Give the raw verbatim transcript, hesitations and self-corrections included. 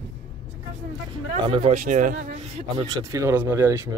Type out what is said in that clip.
Za każdym takim razem A my właśnie, a my przed chwilą rozmawialiśmy.